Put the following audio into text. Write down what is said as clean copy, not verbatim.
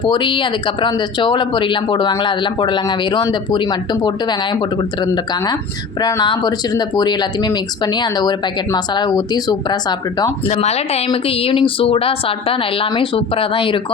பொரி, அதுக்கப்புறம் அந்த சோள பொரிலாம் போடுவாங்களா, அதெல்லாம் போடலாங்க. வெறும் அந்த பூரி மட்டும் போட்டு வெங்காயம் போட்டு கொடுத்துருந்துருக்காங்க. அப்புறம் நான் பொரிச்சிருந்த பூரி எல்லாத்தையுமே மிக்ஸ் பண்ணி அந்த ஒரு பேக்கெட் மசாலா ஊற்றி சூப்பராக சாப்பிட்டுட்டோம். இந்த மழை டைமுக்கு ஈவினிங் சூடாக சாப்பிட்டா எல்லாமே சூப்பராக தான் இருக்கும்.